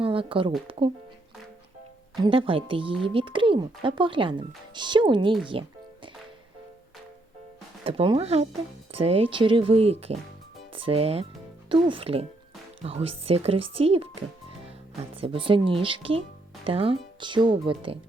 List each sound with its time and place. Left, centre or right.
0.0 s speech: right
2.1 s speech: centre
7.9 s speech: right